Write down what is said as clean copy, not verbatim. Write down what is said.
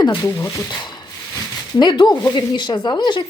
Ненадовго тут. Недовго, вірніше, залежить.